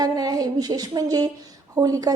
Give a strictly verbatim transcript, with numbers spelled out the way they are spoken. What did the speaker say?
लागणार आहे. विशेष म्हणजे होलिका.